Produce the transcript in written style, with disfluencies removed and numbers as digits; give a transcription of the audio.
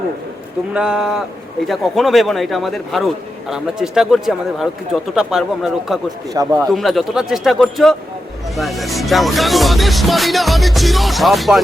তোমরা এটা কখনো ভেবো না, এটা আমাদের ভারত, আর আমরা চেষ্টা করছি আমাদের ভারতকে যতটা পারবো আমরা রক্ষা করতে। তোমরা যতটা চেষ্টা করছো, ব্যাস, যাও। কারো আদেশ মানি না আমি চির।